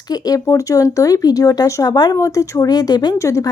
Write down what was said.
এ পর্যন্তই। ভিডিওটা সবার মধ্যে ছড়িয়ে দেবেন যদি।